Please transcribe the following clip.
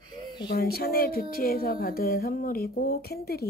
이건 샤넬 뷰티에서 받은 선물이고 캔들이.